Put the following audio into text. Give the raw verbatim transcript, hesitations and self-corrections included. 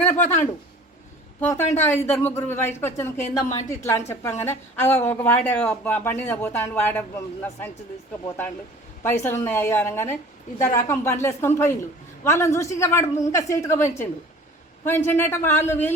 పోతాండు పోతాంటే ఆ ఇద్దరు ముగ్గురు బయటకు వచ్చినాక ఏందమ్మా అంటే ఇట్లా అని చెప్పంగానే ఆ ఒక వాడే బ- బండి మీద పోతాండు, వాడే నా సంచి తీసుకుపోతాండు, పైసలు ఉన్నాయి అయ్యా అనగానే ఇద్దరు రకం బండ్లు వేసుకొని పోయిండు. వాళ్ళని చూసి ఇంకా వాడు ఇంకా సీటుగా పెంచిండు. పెంచిండట వాళ్ళు వీళ్ళు.